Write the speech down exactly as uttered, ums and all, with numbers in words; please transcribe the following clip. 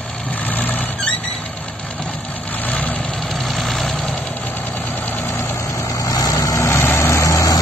(no speech)